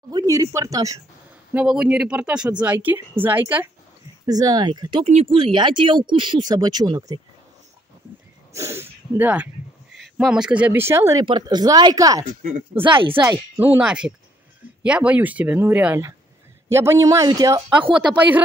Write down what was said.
Новогодний репортаж. Новогодний репортаж от Зайки. Зайка. Зайка. Только не куси. Я тебя укушу, собачонок ты. Да. Мамочка же обещала репортаж. Зайка! Зай, зай. Ну нафиг. Я боюсь тебя, ну реально. Я понимаю, у тебя охота поиграть.